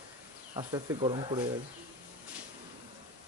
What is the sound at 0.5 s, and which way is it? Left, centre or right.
Speech, centre.